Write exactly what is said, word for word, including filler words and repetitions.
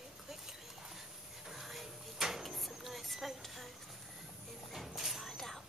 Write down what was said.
Quickly, then I be taking some nice photos in the inside out.